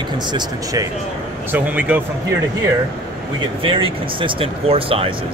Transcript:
Consistent shapes. So when we go from here to here, we get very consistent pore sizes.